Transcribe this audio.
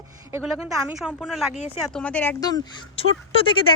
এগুলো কিন্তু আমি সম্পূর্ণ লাগিয়েছি। আর তোমাদের একদম ছোট্ট থেকে।